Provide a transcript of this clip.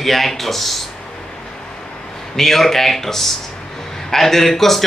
Actress, New York actress. At the request